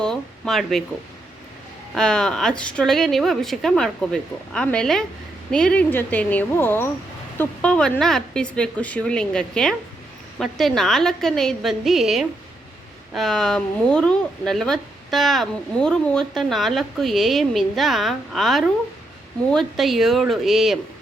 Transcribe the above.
ಮಾಡಬೇಕು. ಅಷ್ಟರೊಳಗೆ ನೀವು ಅಭಿಷೇಕ ಮಾಡ್ಕೋಬೇಕು. ಆಮೇಲೆ ನೀರಿನ ಜೊತೆ ನೀವು ತುಪ್ಪವನ್ನು ಅರ್ಪಿಸಬೇಕು ಶಿವಲಿಂಗಕ್ಕೆ. ಮತ್ತು ನಾಲ್ಕನೇದು ಬಂದು 3:34 AMಇಂದ 6:37 AM.